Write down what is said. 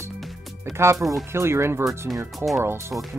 The copper will kill your inverts in your coral, so it can